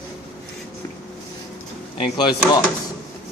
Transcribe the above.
And close the box.